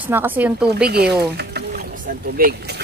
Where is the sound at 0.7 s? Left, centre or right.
Right.